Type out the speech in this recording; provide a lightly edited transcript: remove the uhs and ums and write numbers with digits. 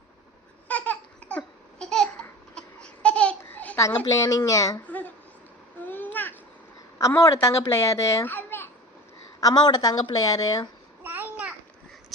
தங்க பிள்ளையா நீங்கள்? அம்மாவோட தங்க பிள்ளை யாரு? அம்மாவோட தங்க பிள்ளை யாரு?